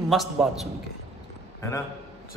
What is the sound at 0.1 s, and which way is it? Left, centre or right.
Speech, centre.